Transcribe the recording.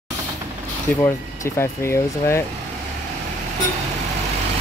242530s of it.